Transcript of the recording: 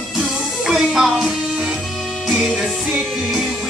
To wake up in the city.